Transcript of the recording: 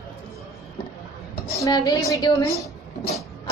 मैं अगले वीडियो में।